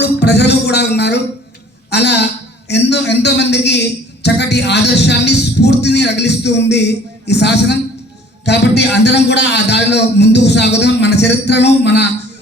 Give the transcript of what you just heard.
ప్రజలు కూడా ఉన్నారు. అలా ఎంతో మందికి చక్కటి ఆదర్శాన్ని, స్ఫూర్తిని రగిలిస్తూ ఉంది ఈ శాసనం. కాబట్టి అందరం కూడా ఆ దారిలో ముందుకు సాగుదాం. మన చరిత్రను, మన